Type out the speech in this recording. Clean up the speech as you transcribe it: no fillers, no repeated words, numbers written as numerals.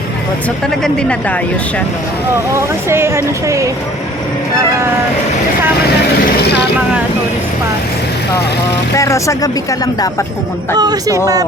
So talagang dinadayo siya, no? Oo, kasi ano siya eh, kasama na rin siya sa mga tourist spots. Oo. Pero sa gabi ka lang dapat pumunta dito. Oo, kasi.